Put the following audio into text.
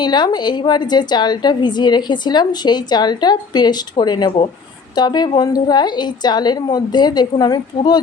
নিলাম। এইবার যে চালটা ভিজিয়ে রেখেছিলাম সেই চালটা পেস্ট করে নেব। তবে বন্ধুরা, এই চালের মধ্যে দেখুন আমি পুরো